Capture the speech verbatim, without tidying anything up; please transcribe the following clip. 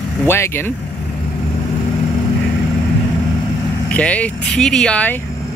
Wagon. Okay, T D I.